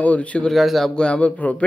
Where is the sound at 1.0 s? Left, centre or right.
Left.